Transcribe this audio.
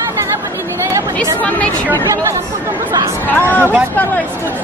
This one makes your clothes. Which color is good?